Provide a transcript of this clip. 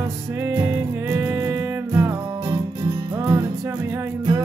Sing along. Honey, tell me how you love.